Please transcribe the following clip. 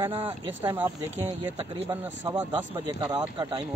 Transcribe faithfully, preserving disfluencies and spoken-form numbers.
है ना, इस टाइम आप देखें ये तकरीबन सवा दस बजे का रात का टाइम।